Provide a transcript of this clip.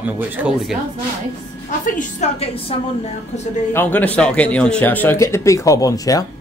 Remember what it's called again. Smells nice. I think you should start getting some on now because of the. I'm going to start getting the on chow. So get the big hob on chow.